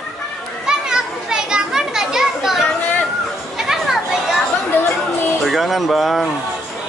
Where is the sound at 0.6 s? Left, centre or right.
Centre.